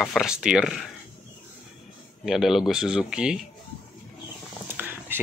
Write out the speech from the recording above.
Cover setir. Ini ada logo Suzuki. Di